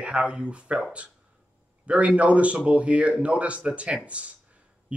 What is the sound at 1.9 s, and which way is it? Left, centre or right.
Speech, right.